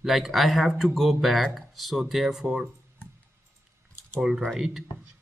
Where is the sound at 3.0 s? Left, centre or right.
Left.